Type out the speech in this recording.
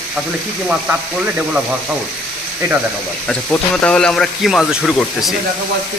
আসলে কী কী মাছ চাষ করলে ডেভেলপ হওয়া সহজ, এটা দেখাবো আজকে। আচ্ছা, প্রথমে তাহলে আমরা কি মাছ দিয়ে শুরু করতেছি? প্রথমে দেখাবো আজকে।